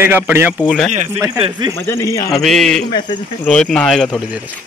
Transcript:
का बढ़िया पूल है। मजा नहीं आ रहा। अभी रोहित नहाएगा थोड़ी देर।